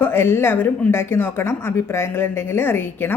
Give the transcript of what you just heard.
അപ്പോൾ എല്ലാവരും ഉണ്ടാക്കി നോക്കണം. അഭിപ്രായങ്ങളുണ്ടെങ്കിൽ അറിയിക്കണം.